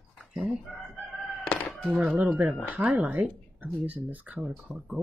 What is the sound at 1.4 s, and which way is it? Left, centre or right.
Chicken, centre.